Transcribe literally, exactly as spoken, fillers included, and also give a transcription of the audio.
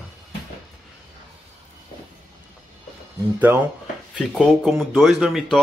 Então, ficou como dois dormitórios.